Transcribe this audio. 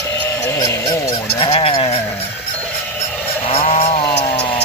โอ้โหแน่ อ๋อ